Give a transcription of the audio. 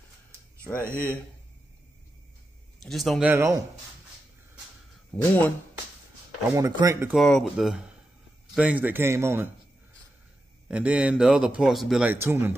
It's right here. I just don't got it on. One, I want to crank the car with the things that came on it. And then the other parts will be like tuning.